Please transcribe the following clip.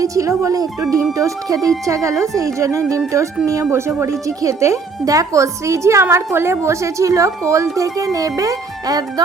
ছিল বলে একটু ডিম টোস্ট খেতে ইচ্ছা গেল, সেই জন্য ডিম টোস্ট নিয়ে বসে পড়েছি খেতে। দেখো শ্রীজি আমার কোলে বসেছিল, কোল থেকে নেবে একদম।